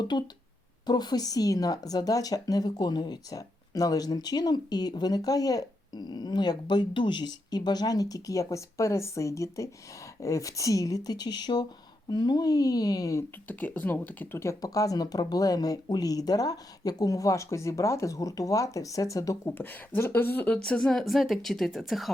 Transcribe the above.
Тут професійна задача не виконується належним чином і виникає, ну, як байдужість і бажання тільки якось пересидіти, вціліти чи що. Ну і тут таки, знову таки, тут, як показано, проблеми у лідера, якому важко зібрати, згуртувати все це докупи. Це, знаєте, як читається, це.